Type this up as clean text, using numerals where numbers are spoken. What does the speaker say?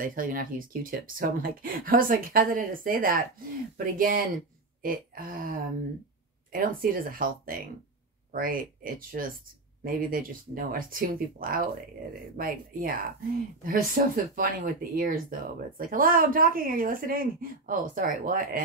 They tell you not to use Q-tips. So I'm like, I was like hesitant to say that. But again, I don't see it as a health thing, right? It's just, maybe they just know how to tune people out. It might, yeah. There's something funny with the ears though, but it's like, hello, I'm talking. Are you listening? Oh, sorry, what?